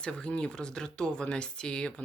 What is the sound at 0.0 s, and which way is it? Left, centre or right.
Speech, left.